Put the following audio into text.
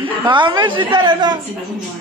हाँ, मैं सीधा रहना।